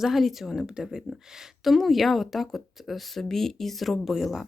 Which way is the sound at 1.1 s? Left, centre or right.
Right.